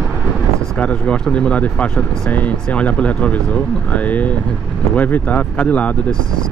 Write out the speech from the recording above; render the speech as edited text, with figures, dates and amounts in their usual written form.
Esses caras gostam de mudar de faixa sem olhar pelo retrovisor. Aí eu vou evitar ficar de lado desses.